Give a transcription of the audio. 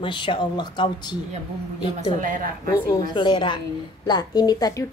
Masya Allah kauji. Ya, bumbunya itu selera masing-masing. Selera. Lah ini tadi.